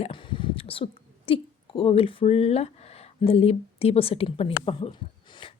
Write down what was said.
சுற்றி கோவில் ஃபுல்லாக அந்த தீப செட்டிங் பண்ணியிருப்பாங்க.